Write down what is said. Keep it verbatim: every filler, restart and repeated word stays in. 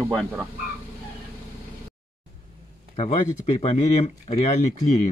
Бампера. Давайте теперь померяем реальный клиренс.